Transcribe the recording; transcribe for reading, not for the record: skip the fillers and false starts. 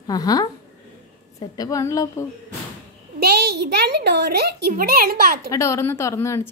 ആഹാ, setup ആണല്ലോ. അപ്പോ ദേ ഇതാണ് ഡോറ്, ഇവിടെയാണ് ബാത്റൂം. ആ ഡോറൊന്ന് തുറന്ന് കാണിച്ചു.